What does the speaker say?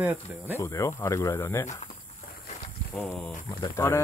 やつだよね。そうだよ。あれぐらいだね。うん。まあ大体。あれ。